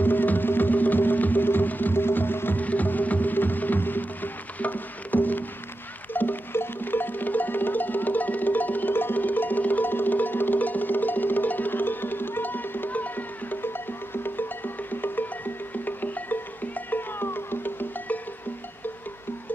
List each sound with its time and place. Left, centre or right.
0.0 s music: left